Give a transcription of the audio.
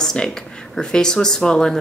Snake. Her face was swollen.